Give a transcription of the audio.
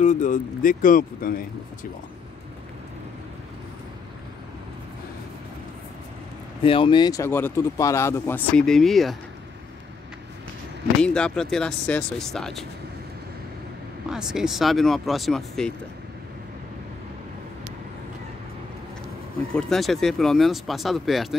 De campo também do futebol. Realmente, agora tudo parado com a sindemia, nem dá para ter acesso ao estádio. Mas quem sabe numa próxima feita. O importante é ter pelo menos passado perto, hein?